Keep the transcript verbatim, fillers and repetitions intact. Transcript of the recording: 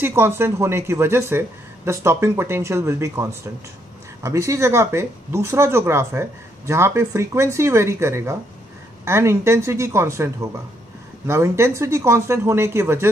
Constant होने की वजह से the stopping potential will be constant. अब इसी जगह पे दूसरा जो ग्राफ है जहां पे फ्रीक्वेंसी वेरी करेगा and intensity constant होगा। Now intensity constant होने की वजह।